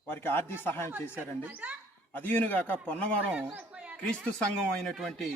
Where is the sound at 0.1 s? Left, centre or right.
Left.